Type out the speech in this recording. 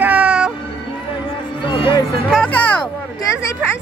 Go! Coco! Disney Princess.